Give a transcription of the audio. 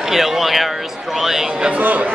You know, long hours drawing.